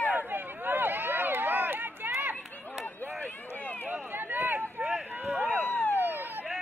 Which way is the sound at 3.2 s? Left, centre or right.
Left.